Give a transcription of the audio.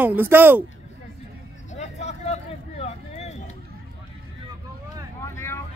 Let's go.